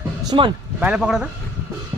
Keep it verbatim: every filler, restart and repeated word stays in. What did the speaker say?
सुमन भाइलाई पक्र त।